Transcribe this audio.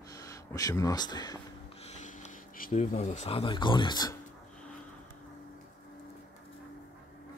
18. Sztywna zasada i koniec.